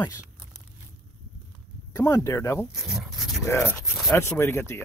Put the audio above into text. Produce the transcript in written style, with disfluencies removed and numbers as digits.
Nice. Come on, Daredevil. Yeah, that's the way to get the